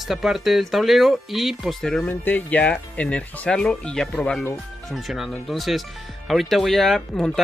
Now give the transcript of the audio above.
Esta parte del tablero y posteriormente ya energizarlo y ya probarlo funcionando. Entonces ahorita voy a montar.